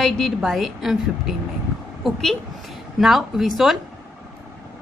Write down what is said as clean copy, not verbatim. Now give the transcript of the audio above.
Divided by 15 lakh. Okay, now we solve.